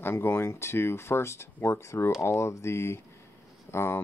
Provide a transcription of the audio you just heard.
I'm going to first work through all of the